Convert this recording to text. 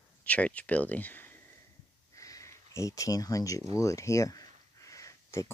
Church building. 1800 wood here. They